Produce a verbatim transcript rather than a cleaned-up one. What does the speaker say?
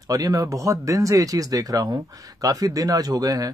और ये मैं बहुत दिन से ये चीज़ देख रहा हूँ, काफ़ी दिन आज हो गए हैं।